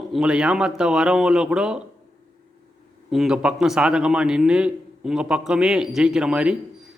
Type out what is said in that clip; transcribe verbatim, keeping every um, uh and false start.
உங்களை ஏமாற்ற வரவங்கள கூட உங்கள் பக்கம் சாதகமாக நின்று உங்கள் பக்கமே ஜெயிக்கிற மாதிரி.